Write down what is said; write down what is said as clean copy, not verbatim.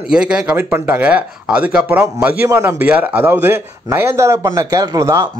ஏற்கனவே கமிட் பண்ணிட்டாங்க. அதுக்கப்புறம் மகிமா நம்பியார், அதாவது நயன்தாரா பண்ண கேரக்டர் தான்.